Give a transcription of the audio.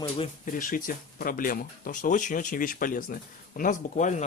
Вы решите проблему, потому что очень-очень вещь полезная. У нас буквально